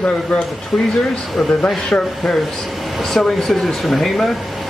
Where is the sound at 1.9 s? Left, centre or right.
Centre.